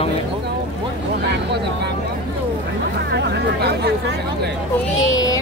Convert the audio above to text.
โอเค